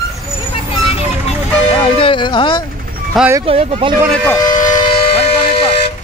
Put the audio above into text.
ఇదే ఎక్కువ ఎక్కువ పల్లికోన ఎక్కువ, పల్లికోన ఎక్కువ.